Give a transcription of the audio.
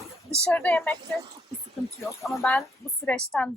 Dışarıda yemekte çok bir sıkıntı yok ama ben bu süreçten